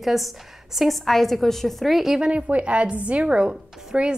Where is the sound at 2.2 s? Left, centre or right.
Right.